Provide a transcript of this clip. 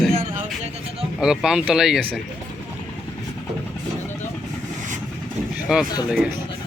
ওকে pump তলাই গেছে, সব তলাই গেছে।